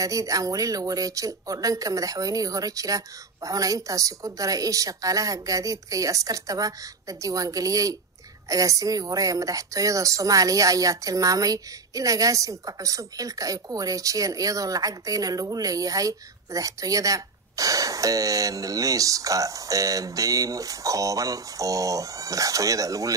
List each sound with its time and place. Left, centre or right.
0.0 s a woman's voice: right